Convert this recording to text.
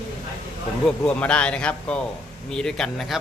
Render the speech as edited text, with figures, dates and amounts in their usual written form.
ผมรวบรวมมาได้นะครับ ก็มีด้วยกันนะครับ